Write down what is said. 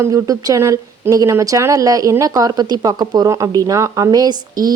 YouTube channel. இன்றைக்கி நம்ம சேனலில் என்ன கார் பற்றி பார்க்க போகிறோம் அப்படின்னா அமேஸ் இ.